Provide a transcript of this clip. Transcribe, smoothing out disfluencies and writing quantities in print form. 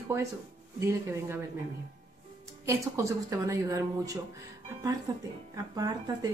Eso, dile que venga a verme a mí. Estos consejos te van a ayudar mucho. Apártate, apártate.